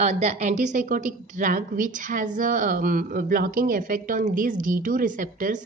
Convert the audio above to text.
The antipsychotic drug which has a blocking effect on these D2 receptors.